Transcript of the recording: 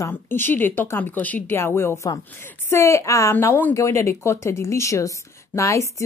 Am she dey talk am because she dey aware of am. Say na one girl wey dem dey call Teddelicious na I still.